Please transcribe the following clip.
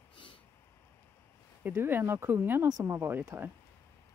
Är du en av kungarna som har varit här?